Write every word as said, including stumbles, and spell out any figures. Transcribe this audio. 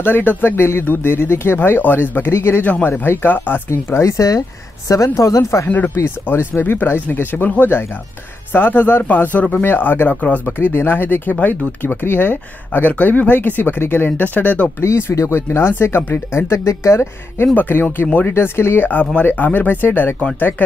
आधा लीटर तक डेली दूध दे रही देखिए भाई। और इस बकरी के लिए जो हमारे भाई का आस्किंग प्राइस है seven thousand five hundred rupees और इसमें भी प्राइस निगोशिएबल हो जाएगा। सात हज़ार पाँच सौ रुपये में आगरा क्रॉस बकरी देना है। देखिए भाई दूध की बकरी है। अगर कोई भी भाई किसी बकरी के लिए इंटरेस्टेड है तो प्लीज़ वीडियो को इत्मीनान से कंप्लीट एंड तक देखकर इन बकरियों की मोर डिटेल्स के लिए आप हमारे आमिर भाई से डायरेक्ट कॉन्टैक्ट करें।